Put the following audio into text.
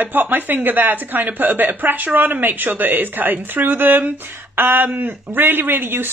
I pop my finger there to kind of put a bit of pressure on and make sure that it is cutting through them. Really, really useful.